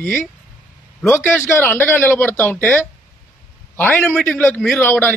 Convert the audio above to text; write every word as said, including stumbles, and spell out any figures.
లోకేష్ గారు అండగా నిలబడతా ఉంటే ఆయన మీటింగ్లోకి మీరు రావడానికి.